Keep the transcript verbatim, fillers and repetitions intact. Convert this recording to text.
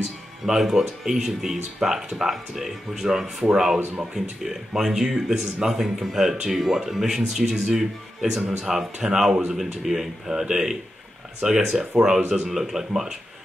And I've got eight of these back to back today, which is around four hours of mock interviewing. Mind you, this is nothing compared to what admissions tutors do. They sometimes have ten hours of interviewing per day. So I guess, yeah, four hours doesn't look like much.